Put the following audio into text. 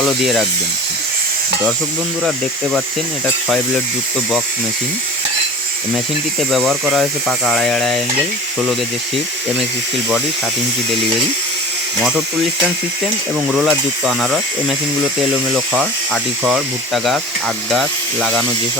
Follow দিয়ে রাখবেন। দর্শক বন্ধুরা, দেখতে পাচ্ছেন এটা 6 ব্লেড যুক্ত বক্স মেশিন। এই মেশিনটিতে ব্যবহার করা হয়েছে পাকা 2.5 2.5 অ্যাঙ্গেল, 16 গেজের sheet, MS steel body, 7 inch delivery, motor tool stand system এবং রোলার যুক্ত আনারস। এই মেশিনগুলোতে এলোমেলো খড়, আটি খড়, ভুট্টা গাছ, আখ গাছ লাগানো যেসব।